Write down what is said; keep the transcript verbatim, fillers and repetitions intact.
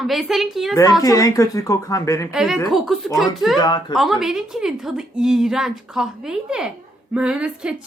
Veysel'inki yine salçalı. Belki En kötü kokan benimkiydi. Evet, kokusu kötü Onunki daha kötü. Ama benimkinin tadı iğrenç. Kahveydi. Mayonez ketçap.